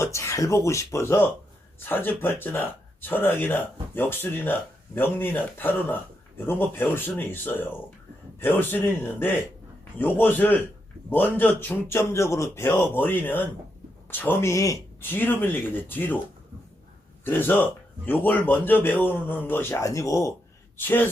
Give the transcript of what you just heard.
잘 보고 싶어서 사주팔자나 철학이나 역술이나 명리나 타로나 이런 거 배울 수는 있어요. 배울 수는 있는데 요것을 먼저 중점적으로 배워버리면 점이 뒤로 밀리게 돼. 뒤로. 그래서 요걸 먼저 배우는 것이 아니고.